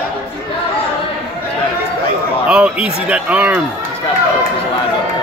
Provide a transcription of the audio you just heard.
Oh, easy that arm. He's got both. He's allowed to.